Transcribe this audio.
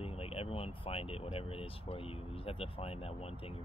Like, everyone find it, whatever it is for you. You just have to find that one thing you're